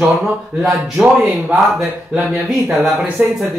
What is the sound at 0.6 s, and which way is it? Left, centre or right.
Speech, centre.